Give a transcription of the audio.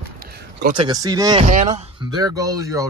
Go take a seat in, Hannah. There goes your